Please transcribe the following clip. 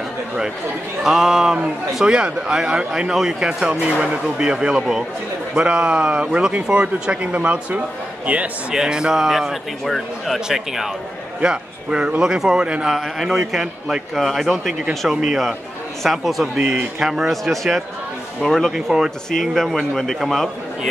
Right. So yeah, I know you can't tell me when it will be available, but we're looking forward to checking them out soon. Yes, yes, And definitely worth checking out. Yeah, we're looking forward, and I know you can't, like, I don't think you can show me samples of the cameras just yet, but we're looking forward to seeing them when they come out.